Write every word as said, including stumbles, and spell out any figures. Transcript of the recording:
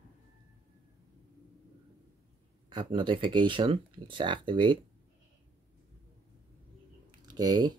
App notification. Let's activate. Okay.